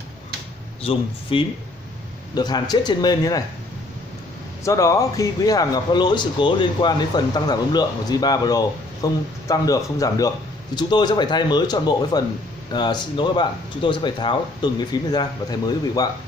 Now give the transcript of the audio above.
Dùng phím được hàn chết trên main như thế này. Do đó khi quý hàng gặp các lỗi sự cố liên quan đến phần tăng giảm âm lượng của J3 Pro không tăng được, không giảm được thì chúng tôi sẽ phải thay mới trọn bộ cái phần, xin lỗi các bạn, chúng tôi sẽ phải tháo từng cái phím này ra và thay mới cho quý bạn.